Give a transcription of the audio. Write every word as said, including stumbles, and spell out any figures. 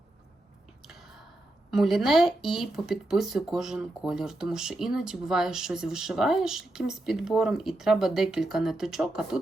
Муліне і попідписую кожен колір, тому що іноді буває, щось вишиваєш якимсь підбором, і треба декілька ниточок, а тут.